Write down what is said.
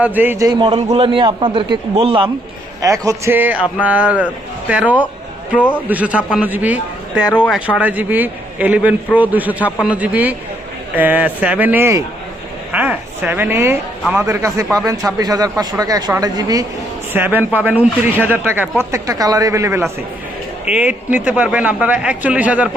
যেই যেই মডেলগুলো নিয়ে আপনাদেরকে বললাম, এক হচ্ছে আপনার 13 pro 256 GB, 13 128 GB, 11 pro 256 GB, 7a, হ্যাঁ, 7a আমাদের কাছে পাবেন 26,500 টাকা, 128 জিবি। 7 পাবেন 29,000 টাকায়, প্রত্যেকটা কালার অ্যাভেলেবেল আছে। 8 নিতে পারবেন আপনারা 41,000।